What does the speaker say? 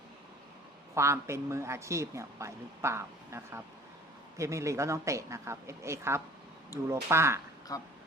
ความเป็นมืออาชีพเนี่ยไหวหรือเปล่านะครับ พรีเมียร์ลีกก็ต้องเตะนะครับ FA ครับยูโรป้า ครับ